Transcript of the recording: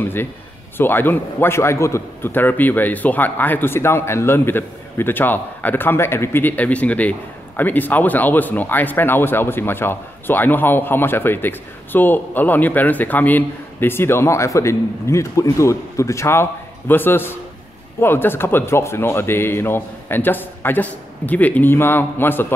You see. So I don't, why should I go to therapy where it's so hard? I have to sit down and learn with the child. I have to come back and repeat it every single day. I mean, it's hours and hours, you know. I spend hours and hours with my child. So I know how much effort it takes. So a lot of new parents, they come in, they see the amount of effort they need to put into the child versus, well, just a couple of drops, you know, a day, you know, and I just give it an enema once or twice.